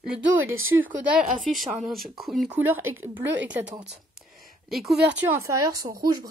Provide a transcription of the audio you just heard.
Le dos et les subcaudales affichent une couleur bleue éclatante. Les couvertures inférieures sont rouge.